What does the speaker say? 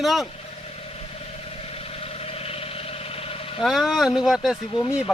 น้อง นึกว่าแต่สิบ่มีบัก